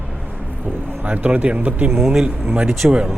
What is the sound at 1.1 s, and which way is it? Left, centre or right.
Speech, right.